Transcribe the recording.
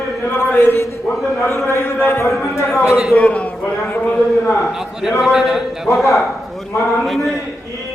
నిలబడి 1 4 5 10 మందే కావచ్చు, వాళ్ళు ఎంతమంది వచ్చినా నిలబడి ఒక మన అన్ని ఈ.